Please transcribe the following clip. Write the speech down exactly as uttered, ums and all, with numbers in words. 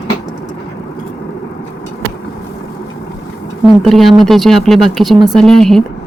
नंतर यामध्ये जे आपले बाकीचे मसाले आहेत.